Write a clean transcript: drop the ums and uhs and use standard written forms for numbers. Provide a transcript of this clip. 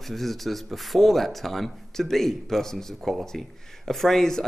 For visitors before that time to be persons of quality, a phrase.